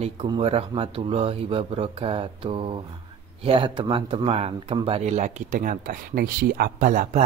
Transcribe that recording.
Assalamualaikum warahmatullahi wabarakatuh. Ya teman-teman, kembali lagi dengan teknisi abal-abal.